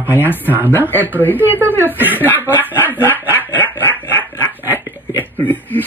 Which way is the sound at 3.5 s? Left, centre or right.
Left.